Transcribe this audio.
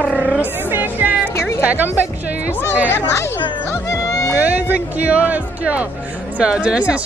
Taking pictures. And it's cute, it's cute. So Genesis.